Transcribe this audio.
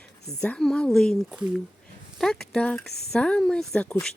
За малинкою. Так-так, саме за.